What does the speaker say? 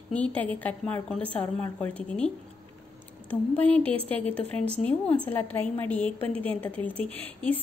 ನೀಟಾಗಿ ಕಟ್ ಮಾಡಿಕೊಂಡು ಸರ್ವ್ ಮಾಡ್ಕೊಳ್ತಿದ್ದೀನಿ. ತುಂಬಾ ಟೇಸ್ಟಿಯಾಗಿತ್ತು ಫ್ರೆಂಡ್ಸ್. ನೀವು ಒಂದ್ಸಲ ಟ್ರೈ ಮಾಡಿ ಹೇಗೆ ಬಂದಿದೆ ಅಂತ ತಿಳಿಸಿ. ಈ.